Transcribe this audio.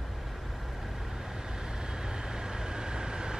(no speech)